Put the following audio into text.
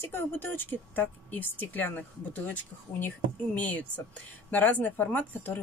Пластиковые бутылочки, так и в стеклянных бутылочках у них имеются. На разный формат, который